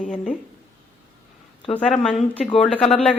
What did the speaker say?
వేయండి. చూసారా, మంచి గోల్డ్ కలర్లో.